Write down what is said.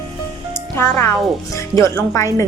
ถ้าเราหยดลงไป